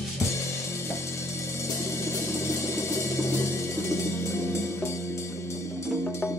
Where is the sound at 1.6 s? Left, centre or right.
Left.